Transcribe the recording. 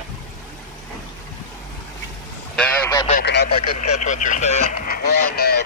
Yeah, it was all broken up. I couldn't catch what you're saying. We're on.